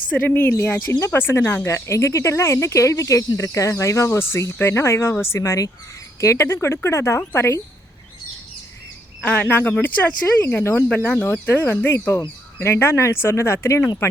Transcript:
சிறுமி இல்லையா, சின்ன பசங்க நாங்கள். எங்ககிட்டலாம் என்ன கேள்வி கேட்டுருக்க? வைவா ஓசி. இப்போ என்ன வைவா ஓசி மாதிரி கேட்டதும் கொடுக்கக்கூடாதா பறை? நாங்கள் முடிச்சாச்சு. எங்கள் நோன்பெல்லாம் நோத்து வந்து இப்போது ரெண்டாம் நாள் சொன்னது அத்தனையும் நாங்கள்.